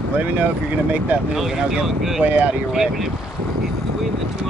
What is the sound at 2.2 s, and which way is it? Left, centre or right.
Speech, right.